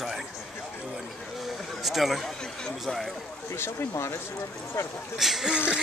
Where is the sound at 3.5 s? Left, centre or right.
Left.